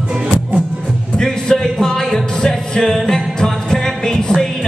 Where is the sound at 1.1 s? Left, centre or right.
Centre.